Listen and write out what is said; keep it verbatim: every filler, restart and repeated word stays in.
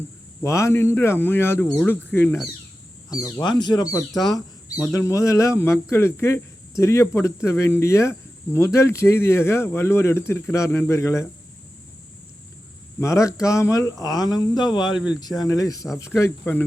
வானின்று அமையாது ஒழுக்குன்னார். அந்த வான் சிறப்பைத்தான் முதல் முதல்ல மக்களுக்கு தெரியப்படுத்த வேண்டிய முதல் செய்தியாக வள்ளுவர் எடுத்திருக்கிறார். நண்பர்களே, மறக்காமல் ஆனந்த வாழ்வில் சேனலை சப்ஸ்கிரைப் பண்ணுங்க.